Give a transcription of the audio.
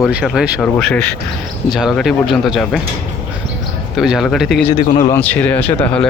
বরিশাল হয়ে সর্বশেষ ঝালকাঠি পর্যন্ত যাবে। তবে ঝালকাঠি থেকে যদি কোনো লঞ্চ ছেড়ে আসে তাহলে